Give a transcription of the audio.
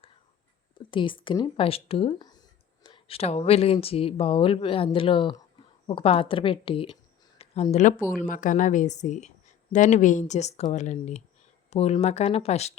తీసుకుని first stove వెలిగించి bowl అందులో ఒక పాత్ర పెట్టి అందులో పూల్ మఖానా వేసి దాన్ని వేయించేసుకోవాలండి. Pool makhana first.